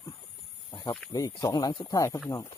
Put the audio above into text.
ไปครับ เหลืออีกสองหลังสุดท้ายครับพี่น้อง